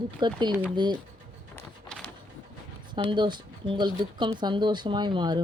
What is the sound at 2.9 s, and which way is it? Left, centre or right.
Speech, centre.